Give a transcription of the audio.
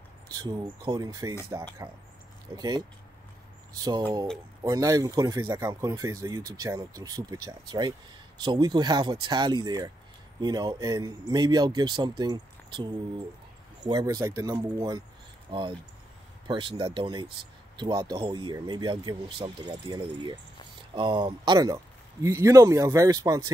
to codingphase.com. Okay? So, or not even codingphase.com, Coding Phase, the YouTube channel, through Super Chats, right? So we could have a tally there, you know, and maybe I'll give something to whoever is like the number one person that donates throughout the whole year. Maybe I'll give them something at the end of the year. I don't know. You know me, I'm very spontaneous.